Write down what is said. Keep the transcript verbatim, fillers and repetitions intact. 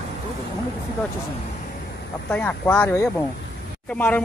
Tudo rumo de filhotezinho. Pra botar em aquário aí é bom. Camarão.